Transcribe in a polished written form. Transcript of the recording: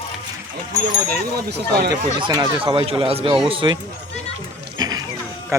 কালকে পজিশন আছে, সবাই চলে আসবে অবশ্যই।